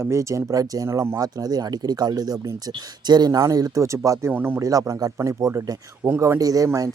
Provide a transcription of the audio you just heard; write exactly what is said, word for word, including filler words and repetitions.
தம்பி, chain bracket செயினெல்லாம் மாற்றினது அடிக்கடி கழலுது அப்படின்ச்சு. சரி, நானும் இழுத்து வச்சு பார்த்தேன், ஒன்றும் முடியல. அப்புறம் கட் பண்ணி போட்டுட்டேன். உங்கள் வண்டி இதே மாதிரி.